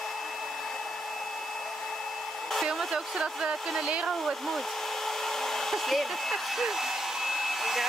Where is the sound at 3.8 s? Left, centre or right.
Centre.